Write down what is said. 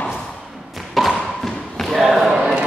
Yeah.